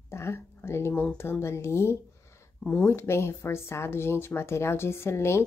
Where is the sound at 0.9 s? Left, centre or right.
Centre.